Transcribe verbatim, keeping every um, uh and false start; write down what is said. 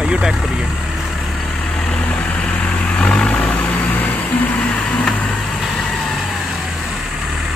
ये ट्रैक्टर ये।